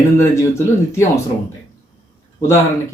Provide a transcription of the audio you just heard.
దైనందిన జీవితంలో నిత్యం అవసరం ఉంటాయి. ఉదాహరణకి.